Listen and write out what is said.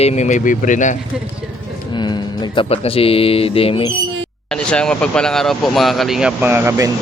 Demi may boyfriend na. Nagtapat na si Demi. Isang mapagpalang araw po mga kalingap, mga kaben.